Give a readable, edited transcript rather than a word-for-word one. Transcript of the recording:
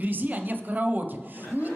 Грязи, а не в караоке.